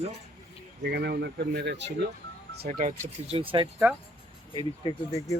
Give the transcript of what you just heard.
যেখানে ওনাকে মেরেছিল সেটা হচ্ছে পিছন সাইডটা। এদিকটা একটু দেখিয়ে।